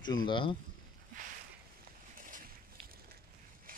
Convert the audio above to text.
Cunda.